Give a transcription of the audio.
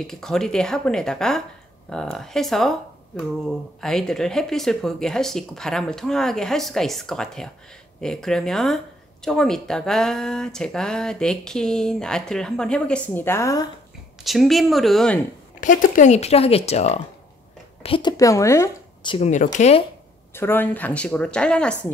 이렇게 걸이대 화분에다가 해서 요 아이들을 햇빛을 보게 할 수 있고 바람을 통하게 할 수가 있을 것 같아요. 네, 그러면 조금 있다가 제가 냅킨 아트를 한번 해보겠습니다. 준비물은 페트병이 필요하겠죠. 페트병을 지금 이렇게 저런 방식으로 잘라놨습니다.